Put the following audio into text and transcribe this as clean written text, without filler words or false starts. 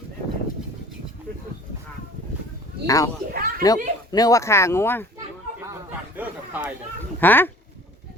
เอา นึกว่าขางัว ฮะ